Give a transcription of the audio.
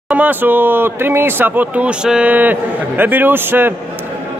Μας ο Τρίμης από τους έμπειρους.